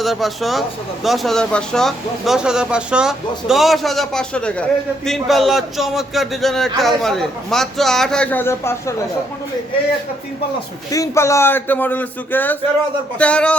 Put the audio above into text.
500, 10,500, 10,500, 10,500 টাকা। তিন পাল্লা চমৎকার ডিজাইনের একটা আলমারি মাত্র 28,500 টাকা। এই একটা তিন পাল্লা সুকেস। তিন পাল্লা একটা মডেলের সুকেস। 13,500।